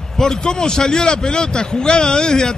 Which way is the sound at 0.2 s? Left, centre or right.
Left.